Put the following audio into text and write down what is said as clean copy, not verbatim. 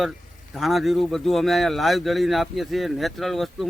ધાણા જીરું બધું અમે અહીંયા લાઈવ દળીને આપીએ છીએ. નેચરલ વસ્તુ.